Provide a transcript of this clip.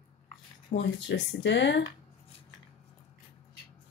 محیط رسیده.